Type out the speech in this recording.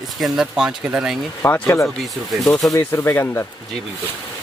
इसके अंदर 5 कलर आएंगे। 5 कलर 220 रुपये। 220 रुपये के अंदर। जी बिल्कुल।